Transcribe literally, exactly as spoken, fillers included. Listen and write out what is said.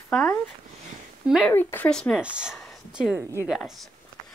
Five. Merry Christmas to you guys.